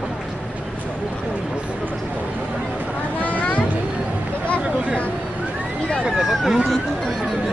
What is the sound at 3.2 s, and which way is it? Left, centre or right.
Vehicle, left.